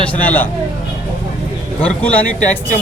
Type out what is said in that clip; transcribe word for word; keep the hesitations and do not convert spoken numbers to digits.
प्रशासनाला घरकुल आणि टॅक्सच्या.